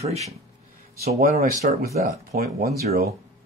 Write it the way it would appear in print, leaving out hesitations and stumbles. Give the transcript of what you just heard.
So why don't I start with that, 0.10.